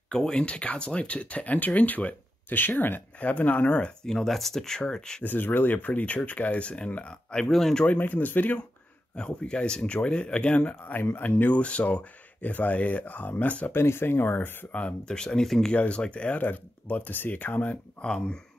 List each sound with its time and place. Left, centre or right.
0.1 s speech: centre
4.1 s speech: centre
5.2 s speech: left
7.2 s speech: centre
7.8 s speech: left
9.1 s speech: centre
13.7 s speech: left
14.8 s speech: centre
15.7 s speech: centre
18.0 s speech: centre